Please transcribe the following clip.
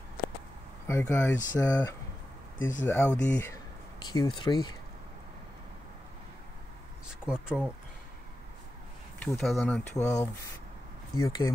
Hi guys, this is Audi Q3 Quattro 2012 UK.